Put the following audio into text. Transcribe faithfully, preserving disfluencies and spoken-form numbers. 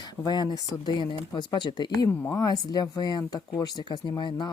Вени, судини. Ось бачите, і мазь для вен також, яка знімає.